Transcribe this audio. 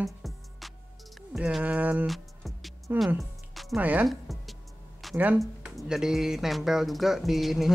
Dan lumayan kan, jadi nempel juga di ininya.